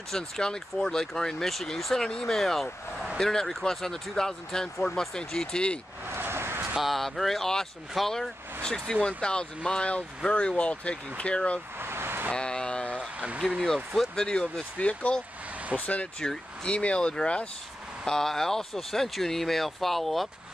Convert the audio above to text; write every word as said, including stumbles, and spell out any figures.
Richardson, Skalnek Ford, Lake Orion, Michigan. You sent an email, internet request on the two thousand ten Ford Mustang G T. Uh, very awesome color, sixty-one thousand miles, very well taken care of. Uh, I'm giving you a flip video of this vehicle. We'll send it to your email address. Uh, I also sent you an email follow-up.